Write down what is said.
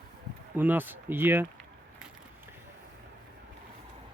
У нас є.